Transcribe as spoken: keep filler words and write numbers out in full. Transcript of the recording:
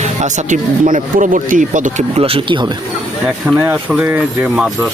আহ, ছাত্রী মানে পরবর্তী পদক্ষেপগুলো আসলে কি হবে? এখানে আসলে যে মাদ্রাসা।